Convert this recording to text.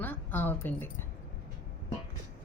ఆవపిండి.